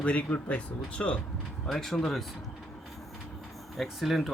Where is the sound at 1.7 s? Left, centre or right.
Centre.